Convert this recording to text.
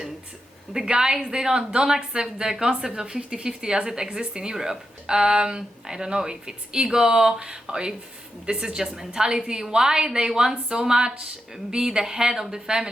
The guys, they don't accept the concept of 50-50 as it exists in Europe. I don't know if it's ego or if this is just mentality, why they want so much be the head of the family.